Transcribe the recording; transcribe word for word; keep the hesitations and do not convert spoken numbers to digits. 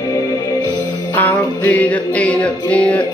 I did it.